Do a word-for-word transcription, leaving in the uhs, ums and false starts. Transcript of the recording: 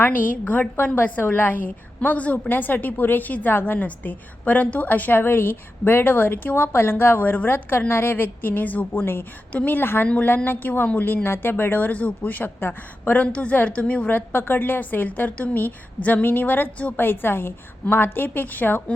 आणि घट पण बसवला आहे. मग झोपण्यासाठी पुरेशी जागा नसते. परंतु अशावेळी बेडवर किंवा पलंगावर व्रत करणाऱ्या व्यक्तीने झोपू नये. तुम्ही लहान मुलांना किंवा मुलींना त्या बेडवर झोपू शकता, परंतु जर तुम्ही व्रत पकडले असेल तर तुम्ही जमिनीवरच झोपायचं आहे. मातेपेक्षा.